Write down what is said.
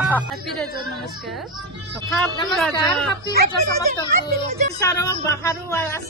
Happy Raja, ନମସ୍କାର। ନମସ୍କାର, happy Raja ସମସ୍ତଙ୍କୁ। ଓଡ଼ିଶାର ବାହାରୁ।